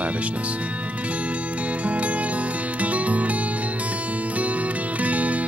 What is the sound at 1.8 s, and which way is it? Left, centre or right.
Music, right.